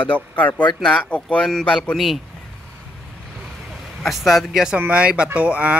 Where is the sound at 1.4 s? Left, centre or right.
Centre.